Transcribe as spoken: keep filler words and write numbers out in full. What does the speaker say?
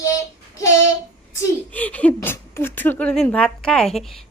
খেয়েছি। পুতুল কোনোদিন ভাত খায়?